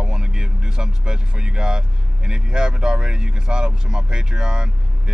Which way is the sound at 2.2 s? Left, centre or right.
Centre.